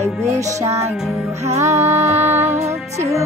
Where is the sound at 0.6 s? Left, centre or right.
Right.